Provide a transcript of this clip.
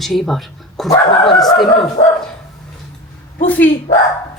Şey var. Kurutma var, istemiyorum. Pufi.